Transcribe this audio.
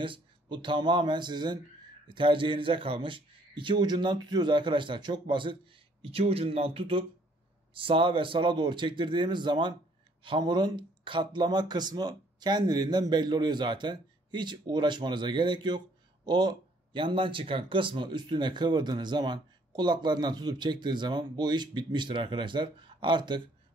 Bu tamamen sizin tercihinize kalmış. İki ucundan tutuyoruz arkadaşlar. Çok basit. İki ucundan tutup sağa ve sola doğru çektirdiğimiz zaman hamurun katlama kısmı kendiliğinden belli oluyor zaten. Hiç uğraşmanıza gerek yok. O yandan çıkan kısmı üstüne kıvırdığınız zaman, kulaklarından tutup çektiğiniz zaman bu iş bitmiştir arkadaşlar. Artık